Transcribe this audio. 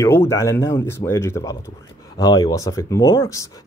يعود على ال noun اسمه adjective على طول. هاي وصفت marks.